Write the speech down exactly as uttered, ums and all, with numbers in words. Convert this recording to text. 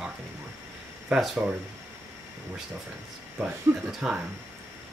Talk anymore. Fast forward, we're still friends. But at the time,